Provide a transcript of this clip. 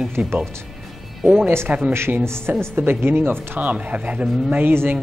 Built. All Nescafe machines since the beginning of time have had amazing